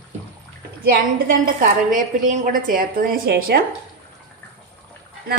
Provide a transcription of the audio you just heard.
2 തണ്ട് കറിവേപ്പിലയും കൂടെ ചേർത്തതിന് ശേഷം.